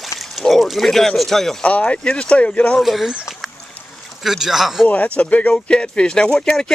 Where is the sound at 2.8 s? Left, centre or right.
Centre.